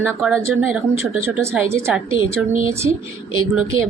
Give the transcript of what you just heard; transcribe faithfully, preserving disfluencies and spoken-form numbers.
রান্না করার জন্য এরকম ছোট ছোট সাইজে চারটে এঁচোড় নিয়েছি। এগুলোকে।